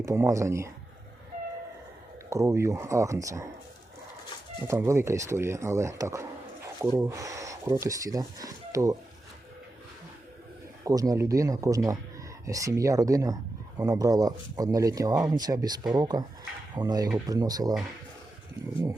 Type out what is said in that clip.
Помазані кров'ю агнця. Ну, там велика історія, але так, в коротості, да, то кожна людина, кожна сім'я, родина, вона брала однолітнього агнця без порока, вона його приносила, ну,